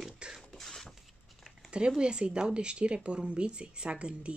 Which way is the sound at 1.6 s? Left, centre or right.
Right.